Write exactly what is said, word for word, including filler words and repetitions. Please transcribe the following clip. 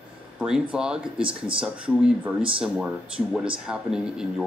Brain fog is conceptually very similar to what is happening in your